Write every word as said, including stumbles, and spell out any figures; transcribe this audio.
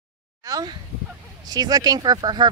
Well, she's looking for, for her.